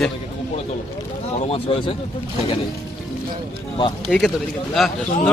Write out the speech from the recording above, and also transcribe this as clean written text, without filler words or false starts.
উপরে তোলো, বড় মাছ রয়েছে সেখানে। বাহ, এদিকে তো, এদিকে তো। সুন্দর।